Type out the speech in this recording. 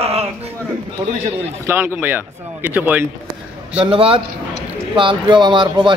আসসালামু আলাইকুম ভাইয়া, কিছু কইন। ধন্যবাদ প্রাণপ্রিয় আমার প্রবাসী।